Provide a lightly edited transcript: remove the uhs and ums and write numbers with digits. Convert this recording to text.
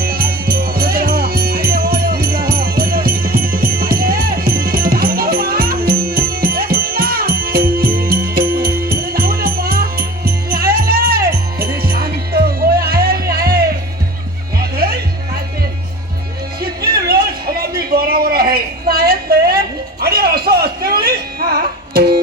अरे शांत. होय, आहे मी आहे. राधे, काय ते? किती वेळ झाला मी द्वारावर आहे. नाही ते. आणि असं असते वेळी हा.